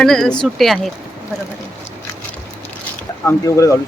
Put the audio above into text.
पण सुटे आहेत, बरोबर आहे. अंगठी वगैरे घालू.